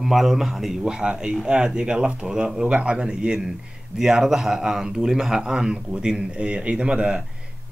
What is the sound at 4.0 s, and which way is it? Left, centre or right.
Speech, centre.